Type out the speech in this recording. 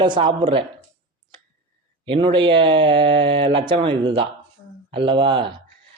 சாப்பிட்றேன். என்னுடைய லட்சணம் இதுதான் அல்லவா?